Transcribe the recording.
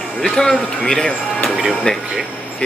1터널도 동일해요. 동일해요. 네. 이렇게.